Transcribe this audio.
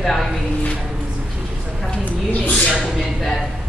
Evaluating the effectiveness of teachers. So Kathleen, you make the argument that